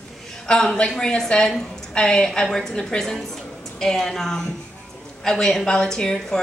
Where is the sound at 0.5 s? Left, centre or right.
Centre.